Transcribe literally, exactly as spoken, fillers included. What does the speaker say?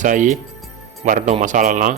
ஆகி வரட்டும் மசாலாலாம்.